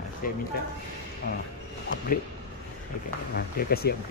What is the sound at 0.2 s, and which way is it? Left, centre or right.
Speech, left.